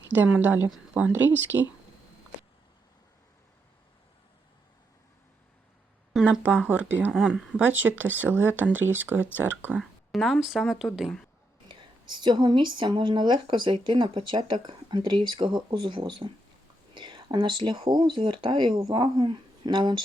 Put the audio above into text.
Йдемо далі по Андріївській. На пагорбі, он, бачите, силует Андріївської церкви. Нам саме туди. З цього місця можна легко зайти на початок Андріївського узвозу. А на шляху звертаю увагу на ландшафт.